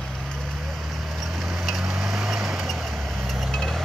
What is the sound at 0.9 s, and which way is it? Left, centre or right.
Vehicle, centre.